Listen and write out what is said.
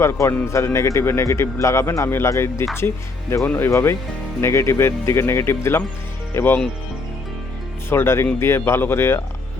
আর কন্ডেন্সারের নেগেটিভে negative লাগাবেন। আমি লাগিয়ে দিচ্ছি, দেখুন ওইভাবেই নেগেটিভের দিকে নেগেটিভ দিলাম এবং সোল্ডারিং দিয়ে ভালো করে।